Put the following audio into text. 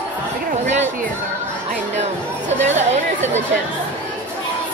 Look at how rich she is. I know. So they're the owners of the gym.